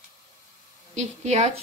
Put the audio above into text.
İhtiyaç.